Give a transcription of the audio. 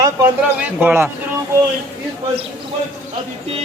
15, 20, गोळा. 25 रुपये, 30, 35 रुपये.